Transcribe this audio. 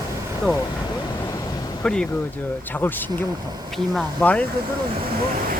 또 허리 자골신경통, 비만. 말 그대로 이거 뭐.